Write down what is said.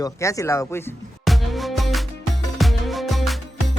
ક્યાંથી લાવે પૂછ.